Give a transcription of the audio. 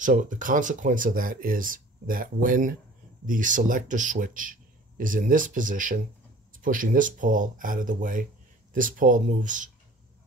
So the consequence of that is that when the selector switch is in this position, it's pushing this pawl out of the way. This pawl moves.